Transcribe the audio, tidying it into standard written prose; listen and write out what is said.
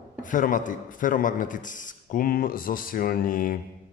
Feromagneticum zosilní.